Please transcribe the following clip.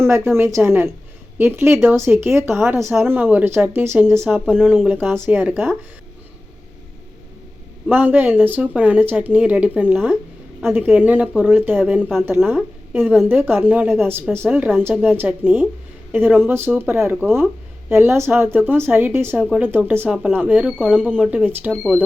Back to my channel. Idli தோசைக்கு காரசாரமாக ஒரு சட்னி செஞ்சு சாப்பிட்ணுன்னு உங்களுக்கு ஆசையாக இருக்கா? வாங்க இந்த சூப்பரான சட்னி ரெடி பண்ணலாம். அதுக்கு என்னென்ன பொருள் தேவைன்னு பார்த்துடலாம். இது வந்து கர்நாடகா ஸ்பெஷல் ரஞ்சகா சட்னி. இது ரொம்ப சூப்பராக இருக்கும். எல்லா சாதத்துக்கும் சைட் டிஷ்ஷாக கூட தொட்டு சாப்பிட்லாம். வெறும் குழம்பு மட்டும் வச்சுட்டா போதும்.